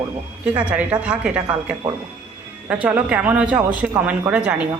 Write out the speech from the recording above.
করবো, ঠিক আছে? আর এটা থাক, এটা কালকে করবো। তা চলো, কেমন হয়েছে অবশ্যই কমেন্ট করে জানিও।